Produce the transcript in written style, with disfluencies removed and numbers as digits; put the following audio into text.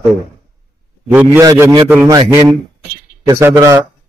गोंदिया जमीयत उलमा हिंद के सदर।